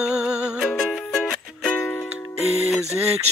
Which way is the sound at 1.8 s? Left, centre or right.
Left.